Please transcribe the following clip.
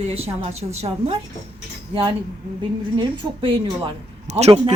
Yaşayanlar, çalışanlar yani benim ürünlerimi çok beğeniyorlar. Ama Çok.